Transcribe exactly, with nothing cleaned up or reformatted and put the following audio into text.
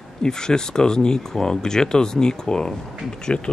I wszystko znikło. Gdzie to znikło? Gdzie to